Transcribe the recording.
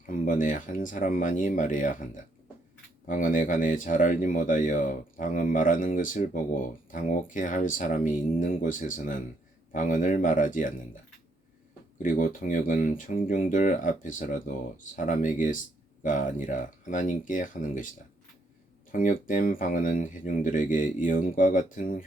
한 번에 한 사람만이 말해야 한다. 방언에 관해 잘 알지 못하여 방언 말하는 것을 보고 당혹해 할 사람이 있는 곳에서는 방언을 말하지 않는다. 그리고 통역은 청중들 앞에서라도 사람에게가 아니라 하나님께 하는 것이다. 통역된 방언은 회중들에게 예언과 같은